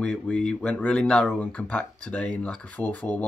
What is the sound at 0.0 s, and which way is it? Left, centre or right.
Speech, centre.